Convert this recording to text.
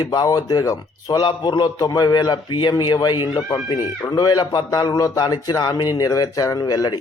భావోద్వేగం. సోలాపూర్లో 90,000 PMAY ఇండ్ల పంపిణీ. 2014లో తానిచ్చిన హామీని నెరవేర్చానని వెల్లడి.